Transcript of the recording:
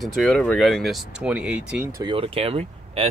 Toyota regarding this 2018 Toyota Camry.